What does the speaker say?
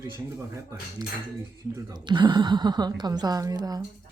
생일밥 했다. 이게 해주기 힘들다고. 감사합니다.